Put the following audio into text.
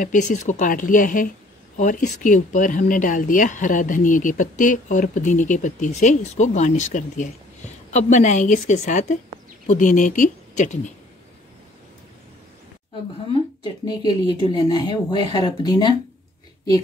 Pieces को काट लिया है और इसके ऊपर हमने डाल दिया हरा धनिया के पत्ते और पुदीने के पत्ते से इसको गार्निश कर दिया है। अब बनाएंगे इसके साथ पुदीने की चटनी। अब हम चटनी के लिए जो लेना है वो है हरा पुदीना। एक।